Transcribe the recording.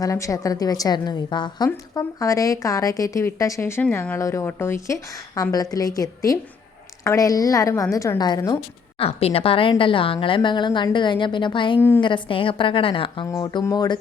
ക്ഷേത്രത്തിൽ വെച്ചായിരുന്നു വിവാഹം. അപ്പം അവരെ കാറെ കയറ്റി വിട്ട ശേഷം ഞങ്ങളൊരു ഓട്ടോയ്ക്ക് അമ്പലത്തിലേക്ക് എത്തി. അവിടെ എല്ലാവരും വന്നിട്ടുണ്ടായിരുന്നു. പിന്നെ പറയണ്ടല്ലോ, ആങ്ങളെയും പെങ്ങളും കണ്ടു കഴിഞ്ഞാൽ പിന്നെ ഭയങ്കര സ്നേഹപ്രകടന, അങ്ങോട്ടും.